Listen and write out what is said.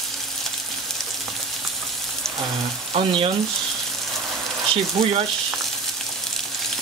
Onions, sibuyas.